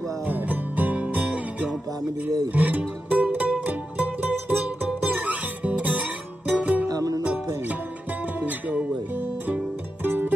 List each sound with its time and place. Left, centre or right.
0.3 s music: right
6.9 s music: right
8.4 s music: right